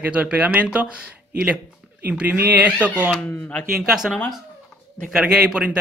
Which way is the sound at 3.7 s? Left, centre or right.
Centre.